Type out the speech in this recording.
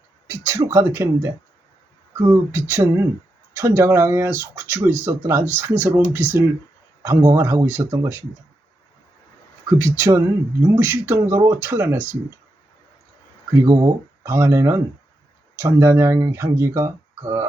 빛으로 가득했는데 그 빛은 천장을 향해 솟구치고 있었던 아주 상서로운 빛을 방광을 하고 있었던 것입니다. 그 빛은 눈부실 정도로 찬란했습니다. 그리고 방 안에는 전자양 향기가.